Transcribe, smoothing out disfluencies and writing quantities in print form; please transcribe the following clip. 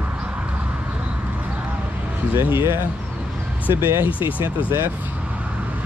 XRE, CBR 600F.